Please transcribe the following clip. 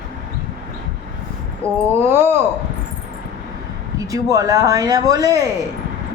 ও, কিছু বলা হয় না বলে।